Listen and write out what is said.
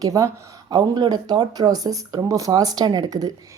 ஓகேவா? அவங்களோட thought process ரொம்ப ஃபாஸ்ட்டாக நடக்குது.